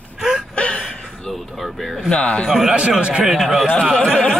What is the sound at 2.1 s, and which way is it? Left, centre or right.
Speech, left.